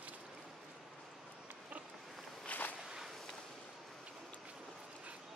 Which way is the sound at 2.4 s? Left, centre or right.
Left.